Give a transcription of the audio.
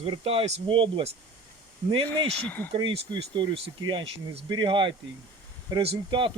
Звертаюсь в область. Не нищіть українську історію Сокирянщини, зберігайте її. Результат.